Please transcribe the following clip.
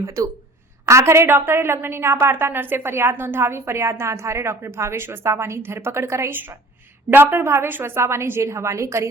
હતું. આખરે ડોક્ટરે લગ્નની ના પાડતા નર્સે ફરિયાદ નોંધાવી. ફરિયાદના આધારે ડોક્ટર ભાવેશ વસાવાની ધરપકડ કરાઈ છે. ડોક્ટર ભાવેશ વસાવાને જેલ હવાલે કરી.